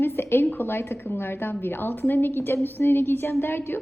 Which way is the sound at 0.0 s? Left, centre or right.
Left.